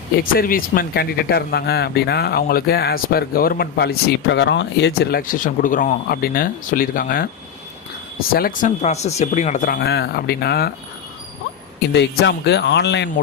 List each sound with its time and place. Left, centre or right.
0.2 s speech: left
8.3 s speech: left
11.9 s speech: left